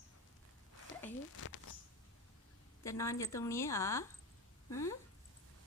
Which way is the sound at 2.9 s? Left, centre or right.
Centre.